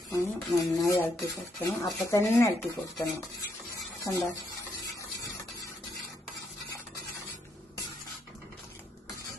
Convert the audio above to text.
നന്നായി ഇളക്കി കൊടുക്കണം. അപ്പം തന്നെ ഇളക്കി കൊടുക്കണം. കണ്ടോ?